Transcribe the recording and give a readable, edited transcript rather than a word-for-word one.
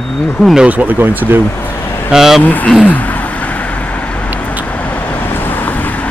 Who knows what they're going to do.